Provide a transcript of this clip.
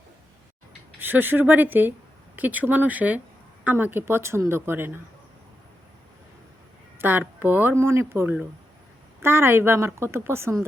শ্বশুরবাড়িতে কিছু মানুষে আমাকে পছন্দ করে না। তারপর মনে পড়ল, তারাই বা আমার কত পছন্দ।